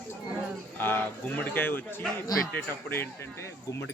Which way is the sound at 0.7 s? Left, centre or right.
Left.